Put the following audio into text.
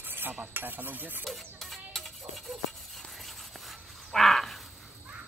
Papasok tayo sa loob yan. Ah!